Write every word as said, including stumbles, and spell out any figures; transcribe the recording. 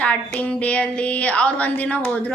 Starting day ಅಲ್ಲಿ ಅವ್ರು ಒಂದಿನ ಹೋದರು.